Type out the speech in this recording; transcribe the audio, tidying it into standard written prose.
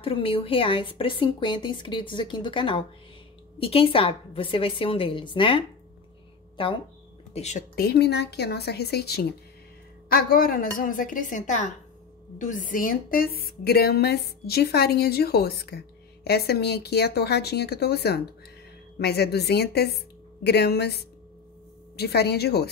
R$ 4.000 para 50 inscritos aqui do canal. E quem sabe você vai ser um deles, né? Então, deixa eu terminar aqui a nossa receitinha. Agora, nós vamos acrescentar 200 gramas de farinha de rosca. Essa minha aqui é a torradinha que eu tô usando, mas é 200 gramas de farinha de rosca.